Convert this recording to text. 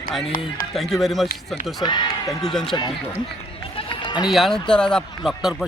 आणि thank you very much Santosh sir, thank you Janshakti. आणि यानंतर आता डॉक्टर.